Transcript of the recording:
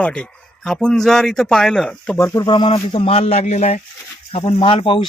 वाटे. आपण जर इथं पाहिलं तर भरपूर प्रमाणात इथं माल लागलेला आहे. आपण माल पाहू.